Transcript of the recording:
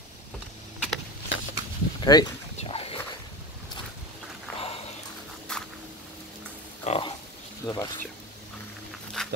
Okej. O, zobaczcie.